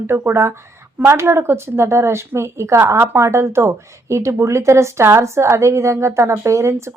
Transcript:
అంటూ కూడా మాట్లాడుకొచ్చిందట రష్మి. ఇక ఆ మాటలతో ఇటు బుల్లితెర స్టార్స్, అదేవిధంగా తన పేరెంట్స్.